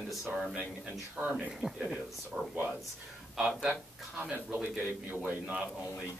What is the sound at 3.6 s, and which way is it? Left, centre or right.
Speech, centre.